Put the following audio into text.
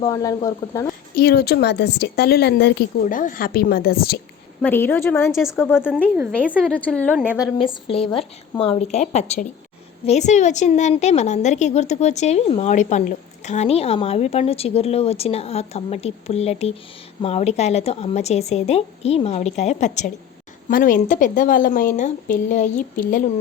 బాగుండాలని కోరుకుంటున్నాను. ఈరోజు మదర్స్ డే, తల్లులందరికీ కూడా happy mother's day. మరి ఈరోజు మనం చేసుకోబోతుంది వేసవి రుచుల్లో never miss flavour మామిడికాయ పచ్చడి. వేసవి వచ్చిందంటే మనందరికీ గుర్తుకు వచ్చేవి మామిడి పండ్లు. కానీ ఆ మామిడి పండు చిగురులో వచ్చిన ఆ కమ్మటి పుల్లటి మామిడికాయలతో అమ్మ చేసేదే ఈ మామిడికాయ పచ్చడి. మనం ఎంత పెద్దవాళ్ళమైనా పెళ్ళి అయ్యి పిల్లలు.